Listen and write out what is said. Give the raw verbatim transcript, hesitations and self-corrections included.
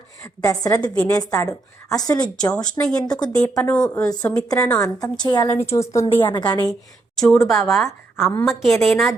దశరథ్ వినేస్తాడు. అసలు జ్యోత్స్న ఎందుకు దీపను సుమిత్రను అంతం చేయాలని చూస్తుంది అనగానే, చూడు బావా, అమ్మకేదైనా.